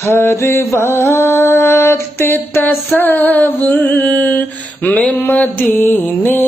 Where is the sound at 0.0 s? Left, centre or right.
Left.